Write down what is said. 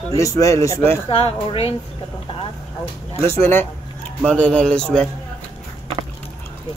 Liswe, liswe. Katong sa orange, katong taas. Oh, Liswe ne. Mao na liswe.